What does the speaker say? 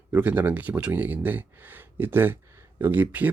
이렇게 된다는 게 기본적인 얘기인데, 이때 여기 PF